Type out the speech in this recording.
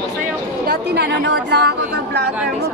Dati nanonood lang ako sa vlogger mo.